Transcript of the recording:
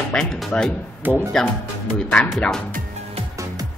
Bán thực tế 418 triệu đồng.